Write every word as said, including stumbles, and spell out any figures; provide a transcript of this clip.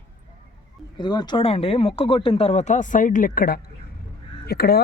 ఇదిగో చూడండి, ముక్క కొట్టిన తర్వాత సైడ్లు ఇక్కడ ఇక్కడ.